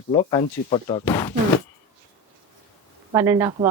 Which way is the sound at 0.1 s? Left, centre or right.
Centre.